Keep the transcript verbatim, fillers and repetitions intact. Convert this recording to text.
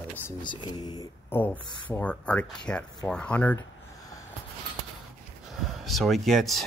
This is a oh four Arctic Cat four hundred. So we get